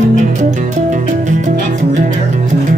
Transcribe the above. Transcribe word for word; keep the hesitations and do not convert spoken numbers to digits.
Out for repair.